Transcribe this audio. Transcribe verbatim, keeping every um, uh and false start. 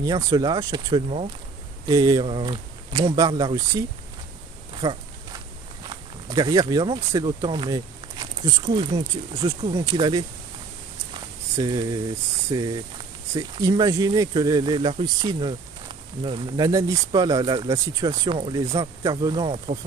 Se lâche actuellement et euh, bombarde la Russie. Enfin, derrière, évidemment que c'est l'OTAN, mais jusqu'où vont-ils jusqu'où vont-ils aller? C'est, c'est, c'est imaginer que les, les, la Russie ne, ne, n'analyse pas la, la, la situation, les intervenants en profondeur.